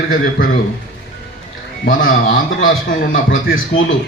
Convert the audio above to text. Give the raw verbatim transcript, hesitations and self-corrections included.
చెప్పారు, మన ఆంధ్ర రాష్ట్రంలో ఉన్న ప్రతి స్కూలు.